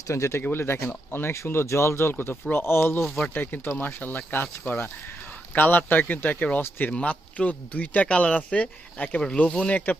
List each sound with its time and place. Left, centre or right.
0.1 s speech: left
3.0 s speech: centre
3.3 s speech: left